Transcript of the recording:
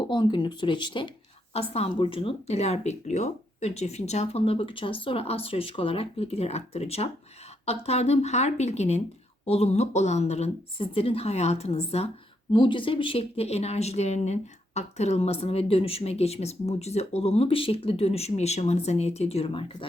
Bu 10 günlük süreçte Aslan Burcu'nun neler bekliyor? Önce fincan falına bakacağız. Sonra astrolojik olarak bilgileri aktaracağım. Aktardığım her bilginin olumlu olanların sizlerin hayatınızda mucize bir şekilde enerjilerinin aktarılmasını ve dönüşüme geçmesi, mucize olumlu bir şekilde dönüşüm yaşamanıza niyet ediyorum arkadaşlar.